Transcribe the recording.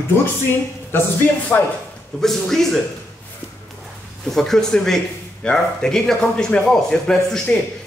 Du drückst ihn, das ist wie im Fight. Du bist ein Riese. Du verkürzt den Weg. Ja? Der Gegner kommt nicht mehr raus, jetzt bleibst du stehen.